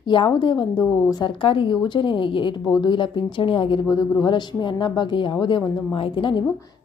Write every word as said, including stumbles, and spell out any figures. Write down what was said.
ಯಾವುದೇ ಒಂದು ಸರ್ಕಾರಿ ಯೋಜನೆ ಇರ್ಬೋದು, ಇಲ್ಲ ಪಿಂಚಣಿ ಆಗಿರ್ಬೋದು, ಗೃಹಲಕ್ಷ್ಮಿ ಅನ್ನೋ ಬಗ್ಗೆ ಯಾವುದೇ ಒಂದು ಮಾಹಿತಿನ ನೀವು.